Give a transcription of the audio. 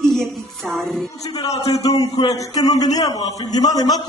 E bizzarri. Considerate dunque che non veniamo a fin di male, ma